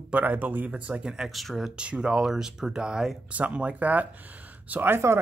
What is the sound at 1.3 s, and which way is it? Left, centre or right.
Speech, centre.